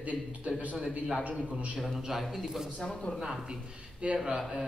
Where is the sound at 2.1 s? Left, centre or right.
Centre.